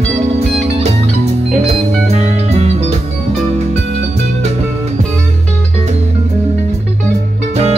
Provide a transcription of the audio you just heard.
(no speech)